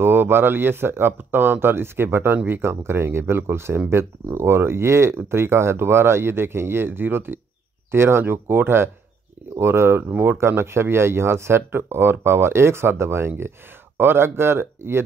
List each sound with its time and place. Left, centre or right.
0.0 s speech: right